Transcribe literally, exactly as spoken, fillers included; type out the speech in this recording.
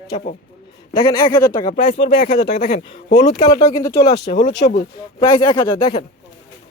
চাপো। দেখেন, এক হাজার টাকা প্রাইস পড়বে, এক হাজার টাকা। দেখেন, হলুদ কালারটাও কিন্তু চলে আসছে, হলুদ সবুজ, প্রাইস এক হাজার। দেখেন।